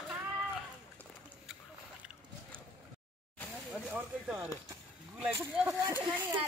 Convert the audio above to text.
अनि अर्कै छ अरे।